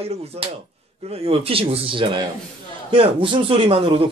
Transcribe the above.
이러고 웃어요. 그러면 이거 피식 웃으시잖아요. 그냥 웃음소리만으로도.